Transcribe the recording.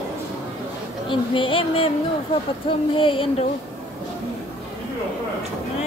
Inhmeh em em nufa pathum hei en rawh u.